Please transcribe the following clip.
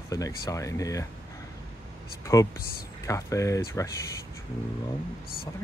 Nothing exciting here. There's pubs, cafes, restaurants. Are there